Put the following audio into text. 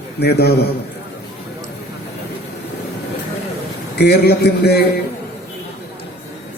നേതാവ്, കേരളത്തിന്റെ.